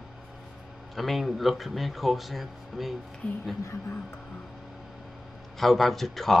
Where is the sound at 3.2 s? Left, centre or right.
Left.